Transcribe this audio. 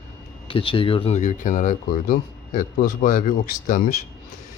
Keçeyi gördüğünüz gibi kenara koydum. Evet, burası bayağı bir oksitlenmiş.